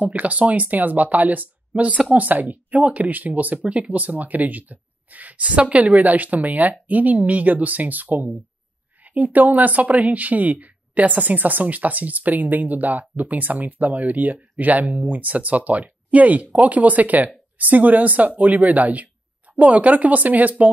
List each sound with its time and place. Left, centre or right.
0.0 s speech: right